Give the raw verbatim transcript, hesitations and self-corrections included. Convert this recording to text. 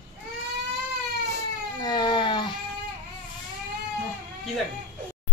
কি লাগে?